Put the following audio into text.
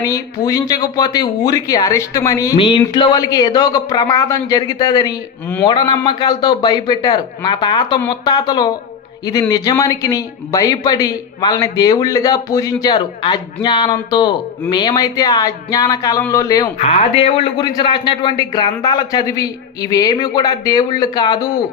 పూజించకపోతే ఊరికి అరిష్టమని, మీ ఇంట్లో వాళ్ళకి ఏదో ఒక ప్రమాదం జరుగుతుందని మూఢనమ్మకాలతో భయపెట్టారు. మా తాత ముత్తాతలు ఇది నిజమనికి భయపడి వాళ్ళని దేవుళ్ళుగా పూజించారు అజ్ఞానంతో. మేమైతే ఆ అజ్ఞాన కాలంలో లేము. ఆ దేవుళ్ళ గురించి రాసినటువంటి గ్రంథాలు చదివి ఇవేమి కూడా దేవుళ్ళు కాదు.